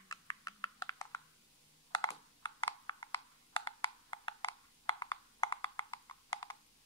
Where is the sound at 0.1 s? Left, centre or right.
Centre.